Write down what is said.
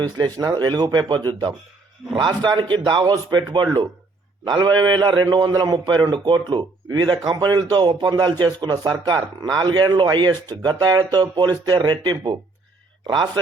విశ్లేషణ వెలుగు పేపర్ చూద్దాం. రాష్ట్రానికి దావోస్ పెట్టుబడులు 40,232 కోట్లు. వివిధ కంపెనీలతో ఒప్పందాలు చేసుకున్న సర్కార్ 4 ఏళ్లు హైయెస్ట్, గత ఏడాదితో పోలిస్తే రెట్టింపు. రాష్ట్ర.